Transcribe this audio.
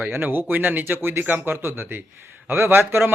અને હું કોઈના નીચે કોઈ દી કામ કરતો જ નથી. હવે વાત કરવામાં.